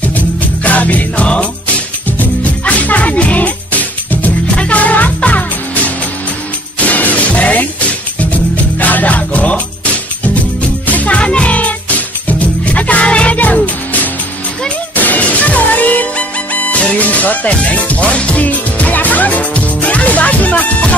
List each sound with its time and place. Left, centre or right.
0.7 s jingle bell: left
2.0 s music: left
6.8 s music: left
10.9 s music: left